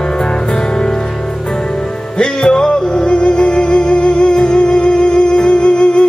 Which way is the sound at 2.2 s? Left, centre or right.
Centre.